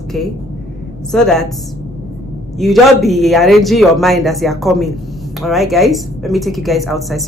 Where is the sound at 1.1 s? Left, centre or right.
Centre.